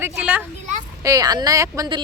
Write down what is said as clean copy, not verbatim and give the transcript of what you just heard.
ಏ ಅನ್ನ ಯಾಕೆ ಬಂದಿಲ್ಲ?